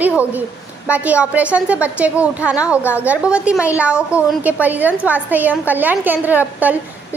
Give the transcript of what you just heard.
होगी। बाकी ऑपरेशन से बच्चे को उठाना होगा। गर्भवती महिलाओं को उनके परिजन स्वास्थ्य एवं कल्याण केंद्र रपटल।